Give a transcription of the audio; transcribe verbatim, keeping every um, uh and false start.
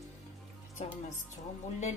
حتى هما زدتهم ولا.